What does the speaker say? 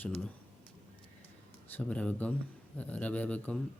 জন্য। সাবেরা বেগম, রাবেয়া বেগম।